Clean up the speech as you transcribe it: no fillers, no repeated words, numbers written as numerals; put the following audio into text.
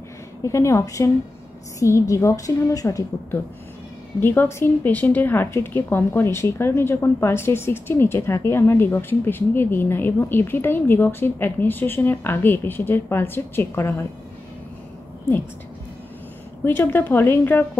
এখানে option C digoxin হলো সঠিক উত্তর। ডিগক্সিন পেশেন্টের হার্ট রেটকে কম করে, সেই কারণে যখন পালস রেট 60 নিচে থাকে আমরা ডিগক্সিন পেশেন্টকে দিই না এবং every time digoxin অ্যাডমিনিস্ট্রেশনের আগে পেশেন্টের pulse rate check করা হয়। Next, which of the following drug